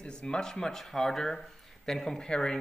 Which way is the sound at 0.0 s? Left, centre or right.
Left.